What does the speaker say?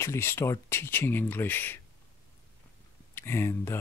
Actually start teaching English and